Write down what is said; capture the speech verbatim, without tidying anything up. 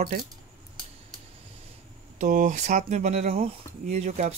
है, तो साथ में बने रहो। ये जो कैप्सूल।